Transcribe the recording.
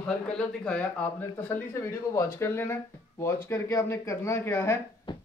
हर colour दिखाया, आपने तसल्ली से वीडियो को वॉच कर लेना है। वॉच करके आपने करना क्या है,